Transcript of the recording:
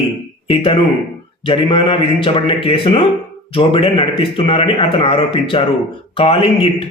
ఇతను జరిమానా విధించబడిన కేసును జో బైడెన్ నడిపిస్తున్నారని అతను ఆరోపించారు. Calling it.